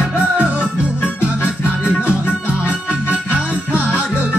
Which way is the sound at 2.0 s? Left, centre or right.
Left.